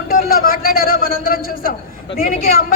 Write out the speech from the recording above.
గుంటూరులో మాట్లాడారో మనందరం చూసాం. దీనికి.